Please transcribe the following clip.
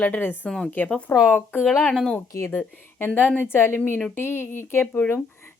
Dress നോക്കി. അപ്പോൾ ഫ്രോക്കുകളാണ് നോക്കിയത്. എന്താണെന്ന് വെച്ചാൽ മീനുട്ടിക്ക് എപ്പോഴും.